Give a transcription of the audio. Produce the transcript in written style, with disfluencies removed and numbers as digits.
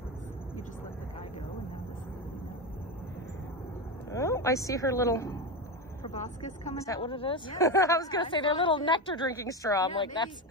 You just let the guy go, and now this is. Oh, I see her little proboscis coming. Is that what it is? Yeah, I was going to say their little nectar drinking straw. I'm like, that's.